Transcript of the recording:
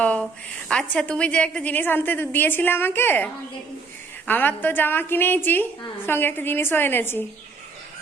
ও আচ্ছা, তুমি যে একটা জিনিস আনতে দিয়েছিলে আমাকে, আমার তো জামা কিনেইছি, সঙ্গে একটা জিনিসও এনেছি।